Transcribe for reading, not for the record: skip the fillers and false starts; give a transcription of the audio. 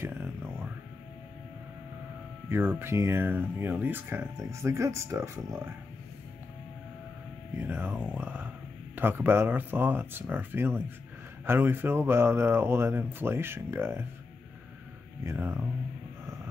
Or European, you know, these kind of things, the good stuff in life. You know, talk about our thoughts and our feelings. How do we feel about all that inflation, guys? You know,